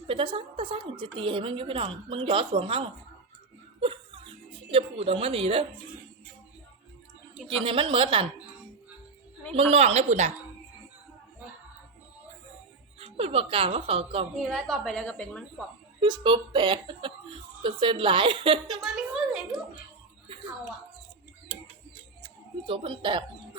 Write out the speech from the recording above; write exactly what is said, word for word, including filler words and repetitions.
เป็นตาซักตาซักจะตีให้มึงอยู่พี่น้อง มึงหยอสวงเฮา อย่าพูดออกมาหนีเด้อ กินให้มันเมิดนั่น มึงน้องเนี่ยปุ่นน่ะ มันบอกกล่าวว่าเขากล่อง นี่แล้วต่อไปแล้วก็เป็นมันขวบ ซุปแต่ เปอร์เซ็นต์หลาย มันไม่ค่อยเลยลูก เอาอ่ะ ซุปมันแตก